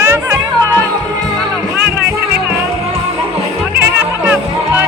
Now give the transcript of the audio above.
ค่ะทุกคนสนุกมากเลยใช่ไหมคะ โอเคค่ะสำหรับคืน